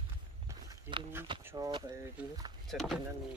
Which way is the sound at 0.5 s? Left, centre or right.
Centre.